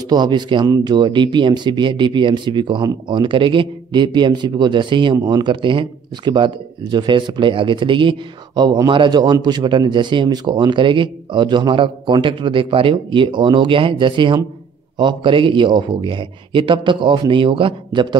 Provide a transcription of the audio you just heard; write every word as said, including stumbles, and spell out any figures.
तो अब इसके हम जो D P M C B है, D P M C B को हम ऑन करेंगे। D P M C B को जैसे ही हम ऑन करते हैं उसके बाद जो फेज सप्लाई आगे चलेगी और हमारा जो on push button है जैसे ही हम इसको ऑन करेंगे और जो हमारा कॉन्टेक्टर देख पा रहे हो ये ऑन हो गया है। जैसे ही हम ऑफ करेंगे ये ऑफ हो गया है। ये तब तक ऑफ नहीं होगा जब तक।